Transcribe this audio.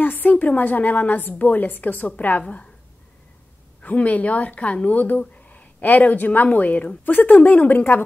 Tinha sempre uma janela nas bolhas que eu soprava. O melhor canudo era o de mamoeiro. Você também não brincava